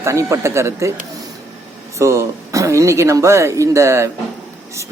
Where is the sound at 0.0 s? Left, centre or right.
Right.